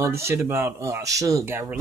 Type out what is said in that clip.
The shit about Suge got released.